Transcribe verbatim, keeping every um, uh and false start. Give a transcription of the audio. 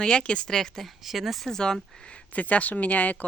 Ну як і стригти? Ще не сезон. Це ця, що міняє.